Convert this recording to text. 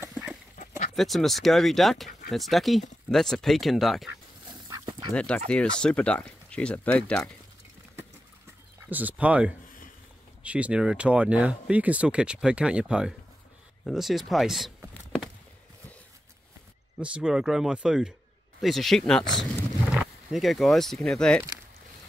That's a Muscovy duck. That's Ducky. That's a Pekin duck. And that duck there is Super Duck. She's a big duck. This is Poe. She's nearly retired now, but you can still catch a pig, can't you, Poe? And this is Pace. This is where I grow my food. These are sheep nuts. There you go, guys, you can have that.